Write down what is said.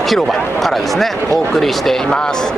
広場からですね、お送りしています。